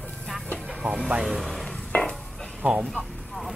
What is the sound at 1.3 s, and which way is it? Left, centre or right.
Speech, centre.